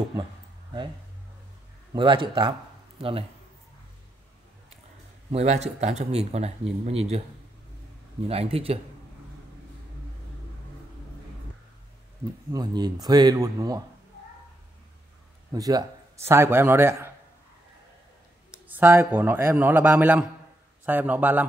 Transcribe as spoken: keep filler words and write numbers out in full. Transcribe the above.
Mà. Đấy. mười ba triệu tám con này. mười ba triệu tám trăm nghìn con này, nhìn mới nhìn chưa? Nhìn ánh thích chưa? Mà nhìn phê luôn đúng không ạ? Được chưa ạ? Size của em nó đây ạ. Size của nó em nó là ba mươi lăm, size em nó ba mươi lăm.